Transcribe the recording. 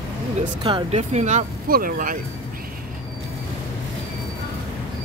Ooh, this car definitely not pulling right.